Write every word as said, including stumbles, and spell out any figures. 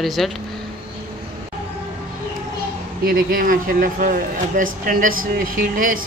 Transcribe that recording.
Result. ये देखें माशाल्लाह, बेस्ट शील्ड है।